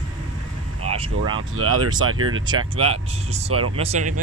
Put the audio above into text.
I should go around to the other side here to check that, just so I don't miss anything.